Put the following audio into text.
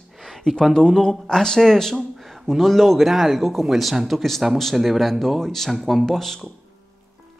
Y cuando uno hace eso, uno logra algo como el santo que estamos celebrando hoy, San Juan Bosco.